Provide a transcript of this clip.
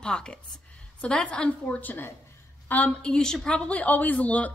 Pockets. So that's unfortunate. You should probably always look.